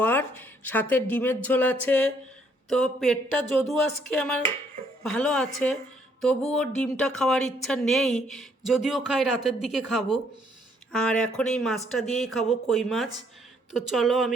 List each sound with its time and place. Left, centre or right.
0.0 s a woman's voice: centre
4.2 s a woman's voice: centre